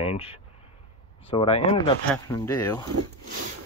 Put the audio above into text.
So what I ended up having to do